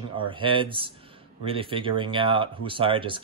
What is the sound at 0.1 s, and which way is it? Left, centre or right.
Speech, centre.